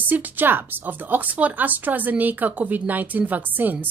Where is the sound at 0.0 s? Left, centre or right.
Right.